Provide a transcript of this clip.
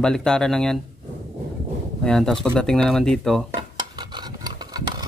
Baliktaran lang yan. Ayan, tapos pagdating na naman dito,